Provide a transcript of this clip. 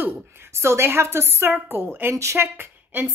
So they have to circle and check and